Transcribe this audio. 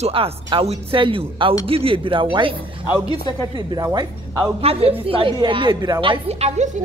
To ask, I will tell you. I will give you Ebira wife. I will give secretary Ebira wife. I will give Mr. Adeyemi Ebira wife. Have you seen?